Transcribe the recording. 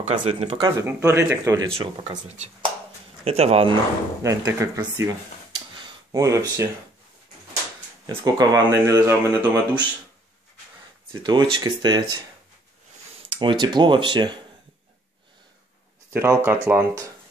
Показывать, не показывать. Ну, туалет як туалет, что его показывать. Это ванна. Гляньте, как красиво. Ой, вообще. Я сколько в ванной не лежал, у меня дома душ. Цветочки стоять. Ой, тепло вообще. Стиралка Атлант.